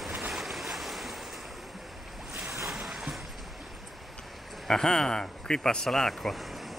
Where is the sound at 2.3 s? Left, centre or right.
Right.